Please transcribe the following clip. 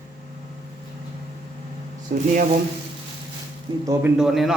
สูตรนี้ครับผม มีโตเป็นโดนแน่นอน